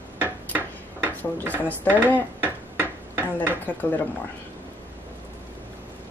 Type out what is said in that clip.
So we're just gonna stir it and let it cook a little more.